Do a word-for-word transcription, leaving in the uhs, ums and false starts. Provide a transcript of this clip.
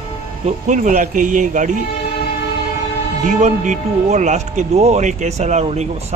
तो कुल मिला के ये गाड़ी D one, D to और लास्ट के दो और एक S L R होने के।